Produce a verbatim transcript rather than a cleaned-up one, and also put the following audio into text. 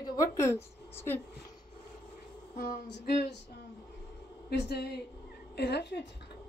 Work good. It's good. Um, it's good. Um, because they it actually took.